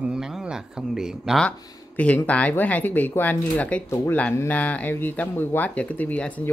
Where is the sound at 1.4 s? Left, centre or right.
Left.